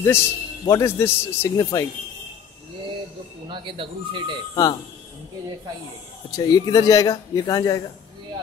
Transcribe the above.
This, what is this signifying? ये जो पूना के दगड़ू शेठ है, हाँ, उनके जैसा ही है। अच्छा, ये किधर जाएगा, ये कहाँ जाएगा? ये।